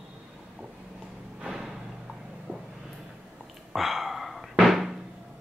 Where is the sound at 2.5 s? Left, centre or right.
Right.